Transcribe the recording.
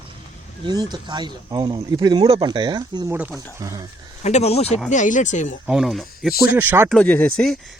ఇంత కాయలు. అవునవును. ఇప్పుడు ఇది మూడో పంటయా? ఇది మూడో పంట. అంటే మనము చట్నీ హైలైట్ చేయము. అవునవును. ఎక్కువ షార్ట్లో చేసేసి.